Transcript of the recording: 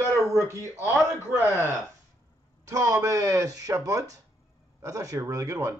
Got a rookie autograph, Thomas Chabot. That's actually a really good one.